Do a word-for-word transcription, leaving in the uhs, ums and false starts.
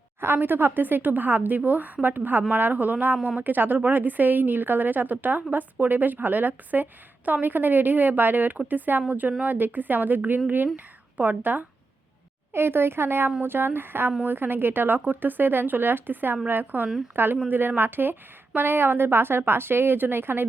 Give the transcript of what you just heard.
আমি তো ভাবতেছি একটু ভাব দিব, বাট ভাব মারার হলো না। আম্মু আমাকে চাদর পরাই দিছে, এই নীল কালারের চাদরটা, বাস পরে বেশ ভালোই লাগতেছে। তো আমি এখানে রেডি হয়ে বাইরে ওয়েট করতেছি আম্মুর জন্য, আর দেখতেছি আমাদের গ্রিন গ্রিন পর্দা। এই তো এখানে আম্মু যান, আম্মু এখানে গেটটা লক করতেছে, দেন চলে আসতেছে আমরা এখন কালী মন্দিরের মাঠে, মানে আমাদের বাসার পাশে, এই জন্য এখানে।